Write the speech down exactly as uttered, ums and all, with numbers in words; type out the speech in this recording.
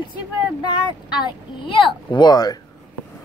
Super mad at you. Why?